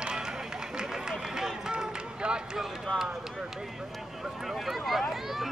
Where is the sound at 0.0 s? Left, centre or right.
Centre.